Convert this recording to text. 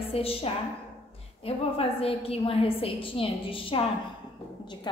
Ser chá. Eu vou fazer aqui uma receitinha de chá de